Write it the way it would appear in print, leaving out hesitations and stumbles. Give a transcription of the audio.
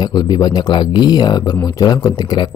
Lebih banyak lagi ya bermunculan konten kreator.